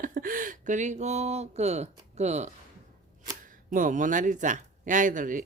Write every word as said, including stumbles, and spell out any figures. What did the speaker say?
그리고 그, 그, 뭐, 모나리자. 이 아이들.